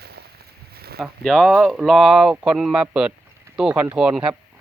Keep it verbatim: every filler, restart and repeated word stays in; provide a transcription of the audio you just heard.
อ่ะเดี๋ยวรอคนมาเปิดตู้ control ครับ